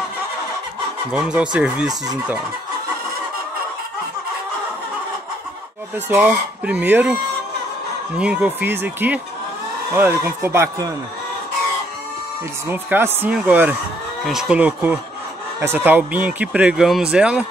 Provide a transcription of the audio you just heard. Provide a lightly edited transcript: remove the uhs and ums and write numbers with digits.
Vamos aos serviços então. Ó, pessoal, primeiro ninho que eu fiz aqui. Olha como ficou bacana. Eles vão ficar assim agora. A gente colocou essa taubinha aqui, pregamos ela.